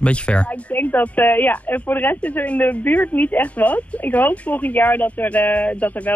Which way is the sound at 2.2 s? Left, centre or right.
Left.